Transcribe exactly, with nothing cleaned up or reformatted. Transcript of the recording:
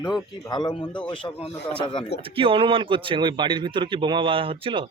কি ভালো মন্দ ওই সব মন্দ তো আমরা জানি না। আচ্ছা, কি অনুমান করছেন, ওই বাড়ির ভিতরে কি বোমা বাঁধা হচ্ছিল?